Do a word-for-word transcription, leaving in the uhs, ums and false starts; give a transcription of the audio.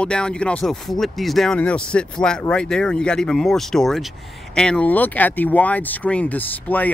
Down. You can also flip these down and they'll sit flat right there, and you got even more storage. And look at the widescreen display.